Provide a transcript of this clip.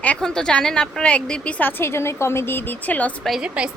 এখন তো জানেন আপনারা 1-2 পিস আছে, এই জন্যই কমে দিয়ে দিচ্ছে লস প্রাইসে। প্রাইস।